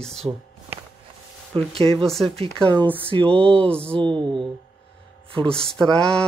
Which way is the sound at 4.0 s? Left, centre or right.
Right.